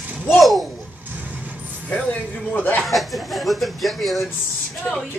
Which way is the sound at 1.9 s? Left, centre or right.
Left.